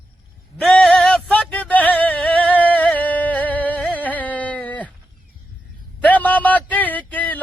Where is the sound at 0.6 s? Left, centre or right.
Centre.